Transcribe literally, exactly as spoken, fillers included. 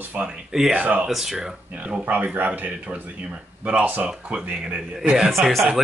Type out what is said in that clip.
Funny. So, Yeah, that's true. You know, people probably gravitated towards the humor, but also quit being an idiot. Yeah, seriously.